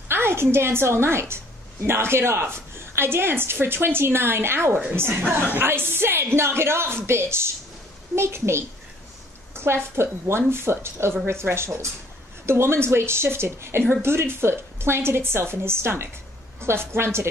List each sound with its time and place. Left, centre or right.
0.1 s a woman's voice: right